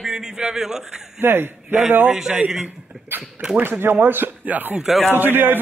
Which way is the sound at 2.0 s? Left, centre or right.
Centre.